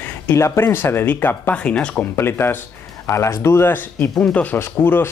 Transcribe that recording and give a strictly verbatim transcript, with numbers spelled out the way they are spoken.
Y la prensa dedica páginas completas a las dudas y puntos oscuros.